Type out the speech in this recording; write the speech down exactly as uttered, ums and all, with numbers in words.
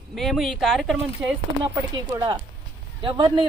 మేము ఈ కార్యక్రమం చేస్తున్నప్పటికీ కూడా ఎవరిని.